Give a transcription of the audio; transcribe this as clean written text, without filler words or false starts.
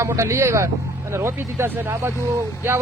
મોટા લઈ આવ્યા અને રોપી દીધા છે. અને આ બાજુ ગયા.